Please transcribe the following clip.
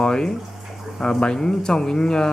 Gói bánh trong cái.